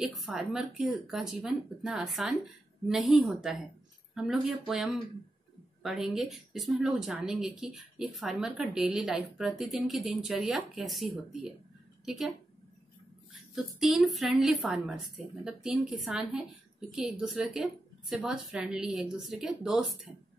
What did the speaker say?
एक फार्मर का जीवन उतना आसान नहीं होता है। हम लोग ये पोएम पढ़ेंगे जिसमें हम लोग जानेंगे कि एक फार्मर का डेली लाइफ, प्रतिदिन की दिनचर्या कैसी होती है। ठीक है, तो तीन फ्रेंडली फार्मर्स थे, मतलब तीन किसान हैं जो कि एक दूसरे के से बहुत फ्रेंडली है, एक दूसरे के दोस्त हैं।